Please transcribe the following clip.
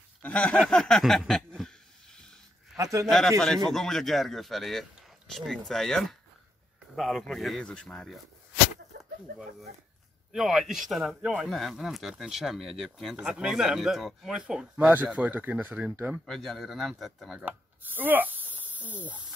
Hát nem Erre felé fogom, hogy a Gergő felé spricceljen. Beállok mögé. Jézus Mária. Hú, bazzeg. Jaj, Istenem, jaj! Nem, nem történt semmi egyébként. Ez hát még nem, de majd fog. Másik fajta kéne szerintem. Egyelőre nem tette meg a...